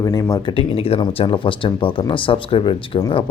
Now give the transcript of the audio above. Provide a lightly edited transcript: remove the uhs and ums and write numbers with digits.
Vinay marketing. இன்றைக்கி தான் நம்ம சேனலை ஃபஸ்ட் டைம் பார்க்குறோன்னா சப்ஸ்கிரைப் வச்சுக்கோங்க. அப்போ.